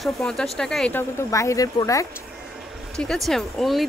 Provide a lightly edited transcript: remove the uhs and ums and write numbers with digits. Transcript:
50 টাকা। এটাও কিন্তু বাহিরের প্রোডাক্ট, ঠিক আছে? অনলি।